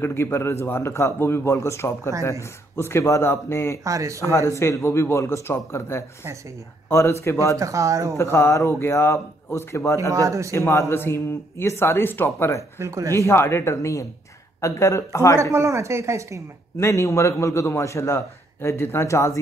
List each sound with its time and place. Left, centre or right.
0.0 s a man's voice: left
3.8 s speech: right
4.2 s a man's voice: left
7.5 s speech: right
8.2 s a man's voice: left
10.1 s speech: right
10.5 s a man's voice: left
12.7 s speech: right
13.1 s a man's voice: left
15.5 s speech: right
16.7 s a man's voice: left